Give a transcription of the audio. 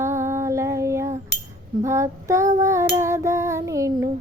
భక్తవరద నిన్ను.